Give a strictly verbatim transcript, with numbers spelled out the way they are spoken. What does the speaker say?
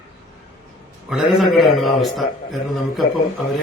വളരെ സങ്കടമാണ് ആ അവസ്ഥ. കാരണം നമുക്കപ്പം അവരെ.